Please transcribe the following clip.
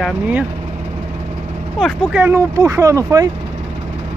A minha. Poxa, porque ele não puxou, não foi?